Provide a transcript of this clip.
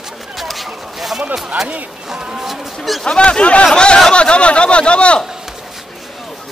한 번 더. 아니. 잡아, 잡아, 잡아, 잡아, 잡아, 잡아.